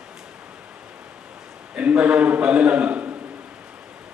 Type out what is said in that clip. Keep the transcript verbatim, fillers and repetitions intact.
ఎనభై ఏడు పల్లెలను.